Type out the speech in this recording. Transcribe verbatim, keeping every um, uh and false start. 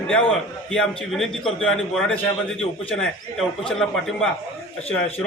द्यावं ही आमची विनंती करतोय. आणि बोराडे साहेबांचे जे उपोषण आहे त्या उपोषणाला पाठिंबा श- शिरो.